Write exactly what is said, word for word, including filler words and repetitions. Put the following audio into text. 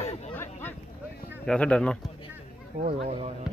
यासर डरना। ओए ओए ओए।